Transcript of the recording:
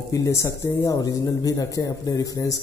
Copy ले सकते हैं या ओरिजिनल भी रखें अपने रेफरेंस।